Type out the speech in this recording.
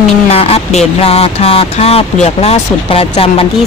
มินมาอัปเดตราคาข้าวเปลือกล่าสุดประจำวันที่